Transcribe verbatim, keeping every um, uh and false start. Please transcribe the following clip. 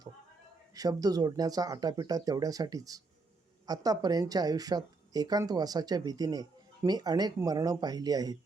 शब्द जोडण्याचा आटापिटा तेवढ्यासाठीच. आत्तापर्यंतच्या आयुष्यात एकांतवासाच्या भीतीने मी अनेक मरणं पाहिली आहेत.